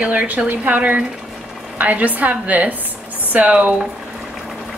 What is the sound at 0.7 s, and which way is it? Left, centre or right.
A woman's voice, right.